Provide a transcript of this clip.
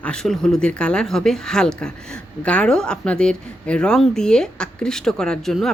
আসল হলুদের কালার হবে হালকা। গাঢ় আপনাদের রং দিয়ে আকৃষ্ট করার জন্য।